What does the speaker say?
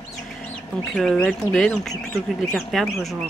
Donc elles pondaient, donc plutôt que de les faire perdre,